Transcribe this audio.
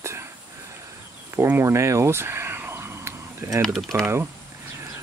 Four more nails to add to the pile.